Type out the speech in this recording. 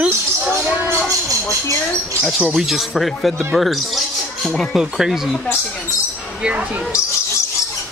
We're here. That's where we just fed the birds. Went a little crazy. Come back again. Guaranteed.